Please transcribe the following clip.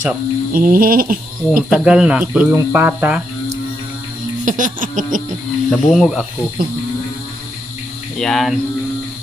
Oh, tagal na. Pero yung pata, nabungog ako. Yan.